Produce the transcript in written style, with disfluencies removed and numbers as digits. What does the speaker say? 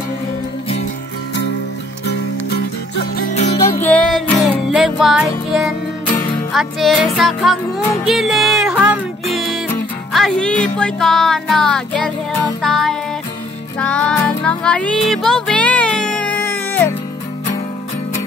Chu in ka gel in lengvai ken, a chesa khang hung kile ham tin, ahi poi kana gel hel tai, jan mang ahi bou ve.